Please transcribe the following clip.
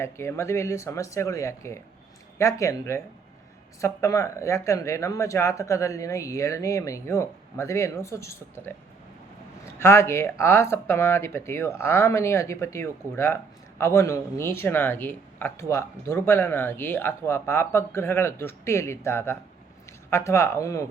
ಯಾಕೆ ಮದುವೆಯಲ್ಲಿ ಸಮಸ್ಯೆಗಳು ಯಾಕೆ? ಯಾಕೆ ಅಂದರೆ ಸಪ್ತಮ, ಯಾಕಂದರೆ ನಮ್ಮ ಜಾತಕದಲ್ಲಿನ ಏಳನೇ ಮನೆಯು ಮದುವೆಯನ್ನು ಸೂಚಿಸುತ್ತದೆ. ಹಾಗೆ ಆ ಸಪ್ತಮಾಧಿಪತಿಯು, ಆ ಮನೆಯ ಅಧಿಪತಿಯು ಕೂಡ ಅವನು ನೀಚನಾಗಿ ಅಥವಾ ದುರ್ಬಲನಾಗಿ ಅಥವಾ ಪಾಪಗ್ರಹಗಳ ದೃಷ್ಟಿಯಲ್ಲಿದ್ದಾಗ ಅಥವಾ ಅವನು.